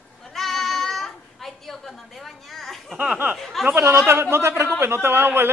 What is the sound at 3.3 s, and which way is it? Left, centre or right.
Speech, centre.